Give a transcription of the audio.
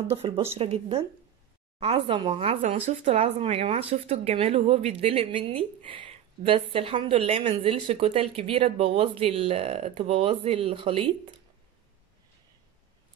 بينضف البشرة جدا. عظمة عظمة، شفتوا العظمة يا جماعة؟ شفتوا الجمال وهو بيتدلق مني؟ بس الحمد لله منزلش كتل كبيرة تبوظ لي الخليط.